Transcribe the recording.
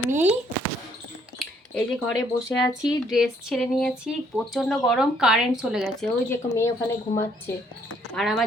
আমি এই যে ঘরে বসে আছি, ড্রেস ছেড়ে নিয়েছি, প্রচণ্ড গরম, কারেন্ট চলে গেছে। ওই যে মেয়ে ওখানে ঘুমাচ্ছে, আর আমার।